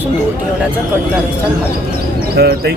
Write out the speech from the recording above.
दूर ठेवण्याचं कटकारस्थान भाजप. ताई.